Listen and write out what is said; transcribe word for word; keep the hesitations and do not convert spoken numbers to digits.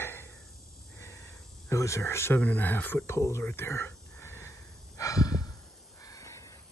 Those are seven and a half foot poles right there.